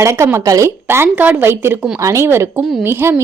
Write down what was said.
வணக்கம் மக்களே, pan card வைத்திருக்கும் அனைவருக்கும் மிக.